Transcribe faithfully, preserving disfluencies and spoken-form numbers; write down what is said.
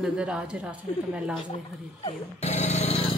नज़र आ जाए रास्ते में तो मैं लाजमी ख़रीदती हूँ।